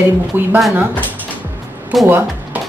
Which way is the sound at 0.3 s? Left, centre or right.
Right.